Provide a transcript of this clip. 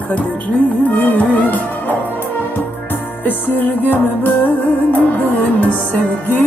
Kaderimi esirgeme benden sevgi.